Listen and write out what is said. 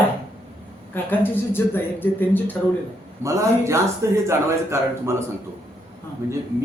काकांची जी जिद्द आहे, जे त्यांनी जे ठरवलेलं आहे. मला जास्त हे जाणवायचं कारण तुम्हाला सांगतो. म्हणजे.